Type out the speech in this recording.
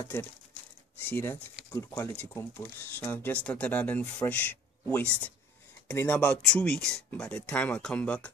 See that? Good quality compost. So I've just started adding fresh waste, and in about 2 weeks, by the time I come back,